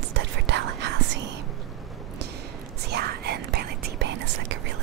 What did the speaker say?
Stood for Tallahassee. So yeah, and apparently T-Pain is like a really